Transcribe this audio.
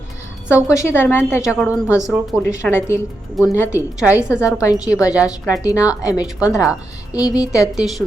चौकशी दरम्यान त्याच्याकडून म्हसरूळ पोलीस ठाण्यातील गुन्ह्यातील 40,000 रुपयांची बजाज प्लाटिना MH 15 EV 33.